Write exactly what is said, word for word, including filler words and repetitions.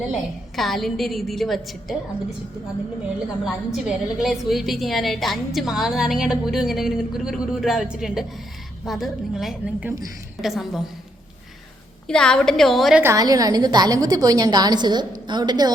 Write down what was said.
അല്ലേ, കാലിന്റെ രീതിയിൽ വച്ചിട്ട് അതിന് ചുറ്റും അതിന്റെ മുകളിൽ നമ്മൾ അഞ്ച് വിരലുകളെ സൂചിപ്പിക്കാനായിട്ട് അഞ്ച് മാതളനാരങ്ങയുടെ കുരു ഇങ്ങനെ ഇങ്ങനെ കുരു കുരു കുരു കുരു വെച്ചിട്ടുണ്ട്. അപ്പോൾ അത് നിങ്ങളെ നിങ്ങൾക്ക് സംഭവം ഇത് ആവട്ടിന്റെ ഓരോ കാലുകളാണ്. ഇത് തലകുത്തി പോയി ഞാൻ കാണിച്ചത്. ആവട്ടിന്റെ.